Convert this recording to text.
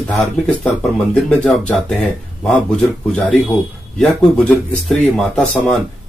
धार्मिक स्थल पर मंदिर में जब आप जाते हैं, वहां बुजुर्ग पुजारी हो या कोई बुजुर्ग स्त्री माता समान।